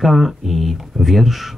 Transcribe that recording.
I wiersz.